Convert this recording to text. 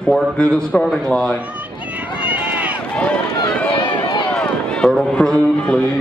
Work to the starting line. Hurdle crew, please.